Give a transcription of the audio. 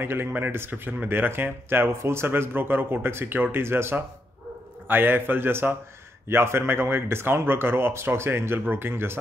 के लिंक मैंने डिस्क्रिप्शन में दे रखे हैं, चाहे वो full service broker हो कोटक सिक्योरिटीज जैसा, IIFL जैसा, या फिर मैं कहूँगा एक डिस्काउंट ब्रोकर हो अपस्टॉक्स या एंजल ब्रोकिंग जैसा।